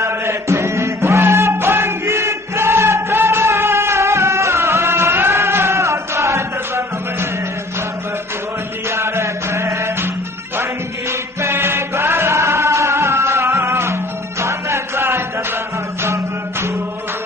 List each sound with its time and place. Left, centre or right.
0.0 s chant: right
8.9 s chant: right
10.6 s music: right